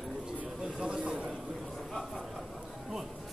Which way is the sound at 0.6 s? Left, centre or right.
Right.